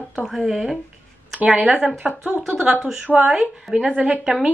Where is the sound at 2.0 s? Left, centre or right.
Centre.